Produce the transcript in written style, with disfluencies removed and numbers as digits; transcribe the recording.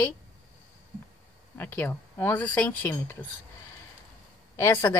Aqui, ó, 11 centímetros. Essa